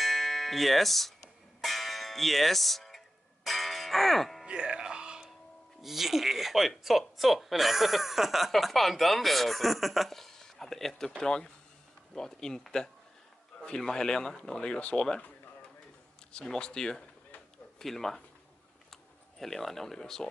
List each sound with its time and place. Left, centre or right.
0.0 s music: centre
4.5 s music: centre
5.8 s speech: centre; by 15.0 s left
16.3 s speech: centre
19.3 s speech: centre